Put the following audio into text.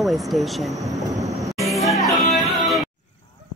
Railway station.